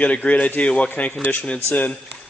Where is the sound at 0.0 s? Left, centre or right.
Left.